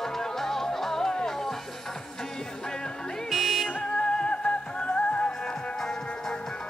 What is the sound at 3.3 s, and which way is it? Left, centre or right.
Music, centre.